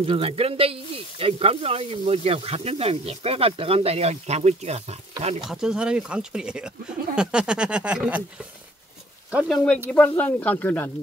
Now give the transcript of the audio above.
그런데 이게 강촌이 뭐지 같은 사람이지. 그래가 떠간다 이래가 잘못 찍어서. 같은 사람이 강촌이에요. 강촌 왜 이발산 강촌.